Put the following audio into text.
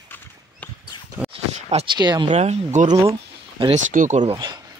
আজকে আমরা গরু রেস্কিউ করব।